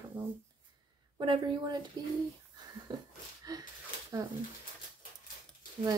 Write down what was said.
I don't know, whatever you want it to be. And then